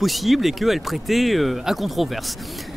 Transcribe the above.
Possible et qu'elle prêtait à controverse.